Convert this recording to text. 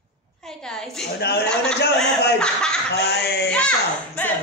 Hi guys. Awuna nje wena vibe. Hayi.